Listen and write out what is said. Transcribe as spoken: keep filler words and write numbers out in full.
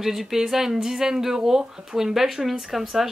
J'ai dû payer ça une dizaine d'euros pour une belle chemise comme ça.